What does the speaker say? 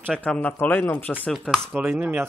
Czekam na kolejną przesyłkę z kolejnymi.